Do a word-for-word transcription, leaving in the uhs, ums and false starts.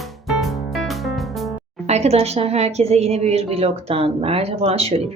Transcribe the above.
Arkadaşlar, herkese yeni bir vlogtan merhaba. Şöyle bir